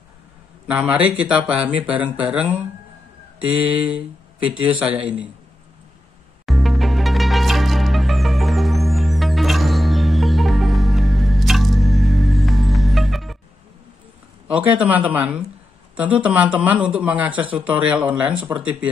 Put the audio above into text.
Nah, mari kita pahami bareng-bareng di video saya ini. Oke teman-teman, tentu teman-teman untuk mengakses tutorial online seperti